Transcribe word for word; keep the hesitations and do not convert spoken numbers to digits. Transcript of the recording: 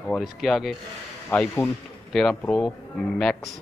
और इसके आगे आईफोन तेरह प्रो मैक्स।